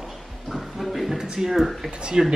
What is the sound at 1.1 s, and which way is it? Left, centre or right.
Speech, centre.